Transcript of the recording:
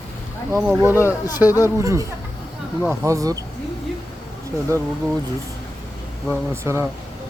Ama böyle şeyler ucuz. Bunlar hazır. Şeyler burada ucuz. Ve mesela.